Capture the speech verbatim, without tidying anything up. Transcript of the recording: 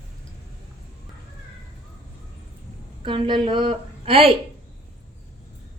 కండ్లలో ఏయ్.